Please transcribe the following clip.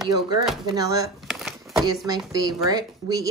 Yogurt. Vanilla is my favorite. We